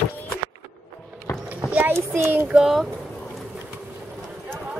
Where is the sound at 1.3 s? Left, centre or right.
Left.